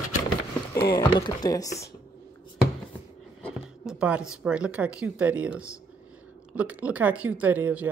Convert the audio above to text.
And look at this. The body spray. Look how cute that is. Look how cute that is, y'all.